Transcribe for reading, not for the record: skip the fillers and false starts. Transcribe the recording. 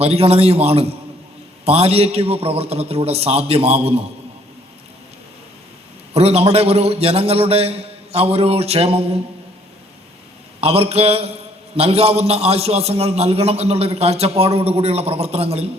പരിഗണനയുമാണ് palliative പ്രവർത്തനത്തിലൂടെ സാധ്യമാകുന്നത്. നമ്മുടെ ഒരു ജനങ്ങളുടെ ആ ഒരു ക്ഷേമവും അവർക്ക് നൽകാവുന്ന ആശ്വാസങ്ങൾ നൽകണം എന്നുള്ളൊരു കാഴ്ചപ്പാടോടുകൂടിയുള്ള പ്രവർത്തനങ്ങളിൽ.